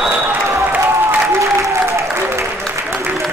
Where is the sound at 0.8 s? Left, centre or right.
Right.